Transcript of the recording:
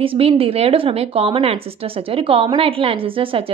Is been derived from a common ancestor such, ഒരു common ആയിട്ടുള്ള ancestor such.